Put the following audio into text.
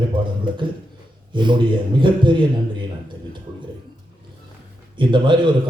பாடல்களுக்கு என்னுடைய மிகப்பெரிய நன்றியை நான் தெரிவித்துக் கொள்கிறேன். இந்த மாதிரி ஒரு